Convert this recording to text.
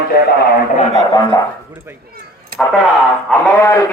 చేత అలా ఉంటుందంట కొండ. అక్కడ అమ్మవారికి.